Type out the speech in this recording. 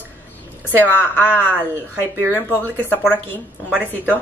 Se va al Hyperion Public, que está por aquí, un barecito.